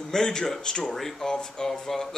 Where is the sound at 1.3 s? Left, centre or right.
Centre.